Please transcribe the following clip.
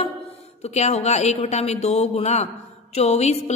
तो क्या होगा, 1/2 गुणा 24।